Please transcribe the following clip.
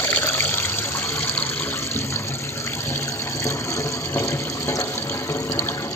(no speech)